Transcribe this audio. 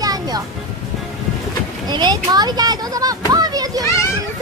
Gelmiyor. Evet, mavi geldi, o zaman mavi yazıyorum.